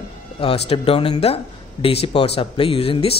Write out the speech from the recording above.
Step downing the DC power supply using this.